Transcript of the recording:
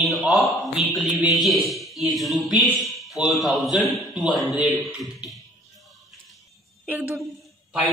Of weekly wages is ₹4250. एक दोन. Find.